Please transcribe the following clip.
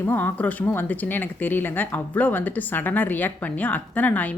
ஆக்ரோஷமும் வந்துச்சுன்னே எனக்கு தெரியலங்க. அவ்வளோ வந்துட்டு சடனாக ரியாக்ட் பண்ணி அத்தனை நாயுமே.